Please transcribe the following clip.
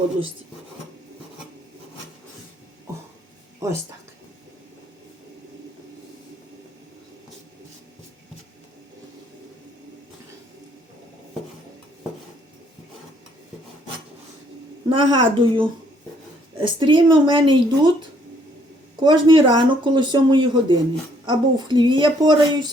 Подлості. О, ось так. Нагадую, стріми в мене йдуть кожний ранок коло 7 години. Або в хліві я пораюся.